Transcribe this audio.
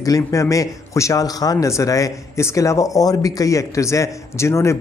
ग्लिम्प में हमें खुशहाल खान नज़र आए। इसके अलावा और भी कई एक्टर्स हैं जिन्होंने।